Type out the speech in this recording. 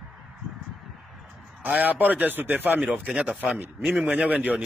I apologize to the family of Kenyatta family. Mimi mwenyewe ndio.